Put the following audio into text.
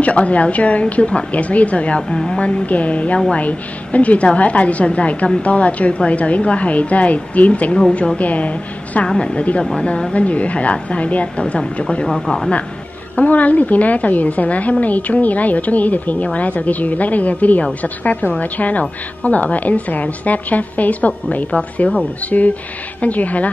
跟住我就有張 coupon 嘅，所以就有5蚊嘅優惠。跟住就喺大致上就係咁多啦。最貴就應該係即係已經整好咗嘅三文嗰啲咁樣啦。跟住係啦，就喺呢一度就唔逐個逐個講啦。咁好啦，呢條片呢就完成啦，希望你中意啦。如果中意呢條片嘅話呢，就記住 like 呢個 video，subscribe 到我嘅 channel，follow 我嘅 Instagram、Snapchat、Facebook、微博、小紅書，跟住係啦。